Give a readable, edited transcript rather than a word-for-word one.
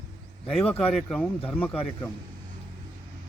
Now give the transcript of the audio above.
దైవ కార్యక్రమం, ధర్మ కార్యక్రమం.